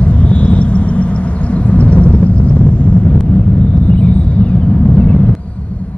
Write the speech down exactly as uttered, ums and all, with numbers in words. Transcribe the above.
(no speech)